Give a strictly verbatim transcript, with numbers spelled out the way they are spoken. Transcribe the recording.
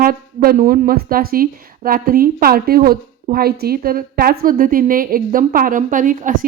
भात बनवून मस्त अशी रात्री पार्टी होत व्हायची. तर त्याच पद्धतीने एकदम पारंपरिक अशी.